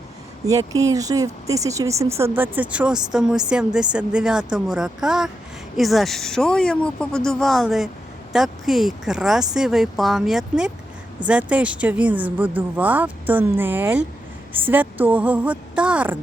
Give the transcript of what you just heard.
Який жив в 1826-79 роках, і за що йому побудували такий красивий пам'ятник? За те, що він збудував тунель святого Готарда.